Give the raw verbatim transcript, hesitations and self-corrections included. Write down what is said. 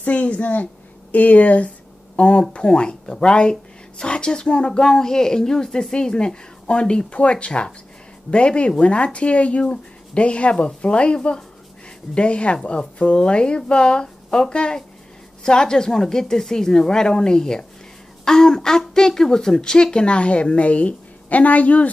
Seasoning is on point, right? So I just wanna go ahead and use the seasoning on the pork chops. Baby, when I tell you they have a flavor, they have a flavor, okay? So I just wanna get this seasoning right on in here. Um, I think it was some chicken I had made, and I used